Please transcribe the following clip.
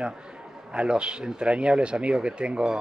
A los entrañables amigos que tengo.